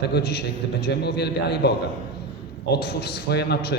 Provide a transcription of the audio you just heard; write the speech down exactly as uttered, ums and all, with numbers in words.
Dlatego dzisiaj, gdy będziemy uwielbiali Boga, otwórz swoje naczynie.